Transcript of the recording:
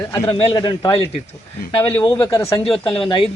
ಅದರ ಮೇಲ್ಗಡೆ ಒಂದು ಟಾಯ್ಲೆಟ್ ಇತ್ತು. ನಾವಲ್ಲಿ ಹೋಗ್ಬೇಕಾದ್ರೆ ಸಂಜೆ ಹೊತ್ತಲ್ಲಿ ಒಂದು 5.